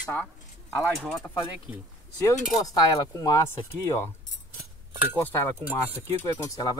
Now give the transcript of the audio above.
A lajota fazer aqui. Se eu encostar ela com massa aqui, ó. Se eu encostar ela com massa aqui, o que vai acontecer? Ela